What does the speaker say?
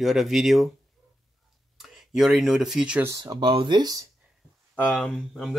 The other video, you already know the features about this. I'm